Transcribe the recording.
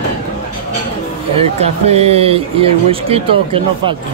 El café y el whisky que no falten.